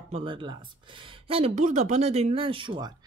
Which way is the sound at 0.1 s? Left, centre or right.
Right.